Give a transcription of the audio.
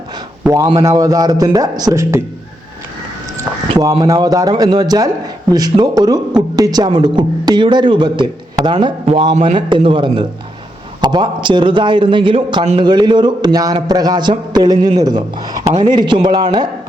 വാമനാവതാരത്തിന്റെ സൃഷ്ടി. വാമനാവതാരം എന്ന് വെച്ചാൽ വിഷ്ണു ഒരു കുട്ടിച്ചാമുണ്ട്, കുട്ടിയുടെ രൂപത്തിൽ, അതാണ് വാമനൻ എന്ന് പറയുന്നത്. അപ്പോൾ ചെറുതായിരുന്നെങ്കിലും കണ്ണുകളിലൊരു ജ്ഞാനപ്രകാശം തെളിഞ്ഞു നിന്നിരുന്നു. അങ്ങനെ ഇരിക്കുമ്പോഴാണ്